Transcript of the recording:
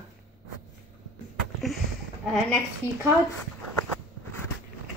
Next few cards.